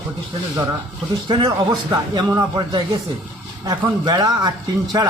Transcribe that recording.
প্রতিষ্ঠানের অবস্থা এমন পর্যায়ে গেছে, এখন বেড়া আর টিন ছাড়া।